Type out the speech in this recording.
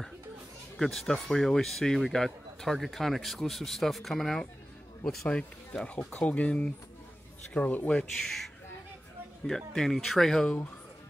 Good stuff we always see. We got TargetCon exclusive stuff coming out. Looks like got Hulk Hogan, Scarlet Witch. We got Danny Trejo.